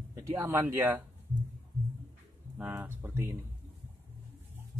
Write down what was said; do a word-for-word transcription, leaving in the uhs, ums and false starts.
Jadi aman dia. Nah, seperti ini.